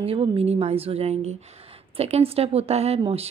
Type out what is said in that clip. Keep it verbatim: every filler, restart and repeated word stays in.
वो मिनिमाइज़ हो जाएंगे। सेकेंड स्टेप होता है मॉइस्चराइजर।